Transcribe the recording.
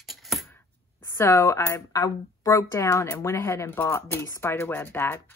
So I broke down and went ahead and bought the spiderweb bag.